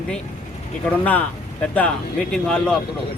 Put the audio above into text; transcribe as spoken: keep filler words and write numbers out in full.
ఇక్కడున్న పెద్ద మీటింగ్ హాల్లో అప్పుడు.